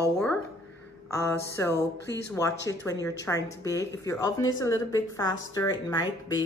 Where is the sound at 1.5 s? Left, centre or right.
Centre.